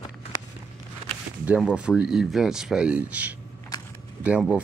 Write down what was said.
Denver Free Events page. Denver.